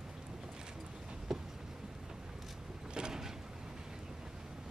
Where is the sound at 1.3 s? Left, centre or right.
Centre.